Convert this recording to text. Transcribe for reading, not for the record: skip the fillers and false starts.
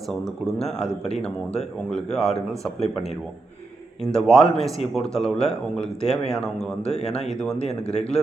வந்து கொடுங்க. அதுபடி நம்ம வந்து உங்களுக்கு ஆடுகள் சப்ளை பண்ணிடுவோம். இந்த வால் மேசியை பொறுத்தளவில் உங்களுக்கு தேவையானவங்க வந்து, ஏன்னா இது வந்து எனக்கு ரெகுலர்.